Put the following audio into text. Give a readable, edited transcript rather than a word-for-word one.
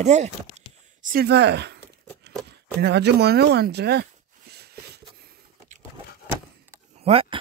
Silver. Une radio mono, on dirait. Ouais.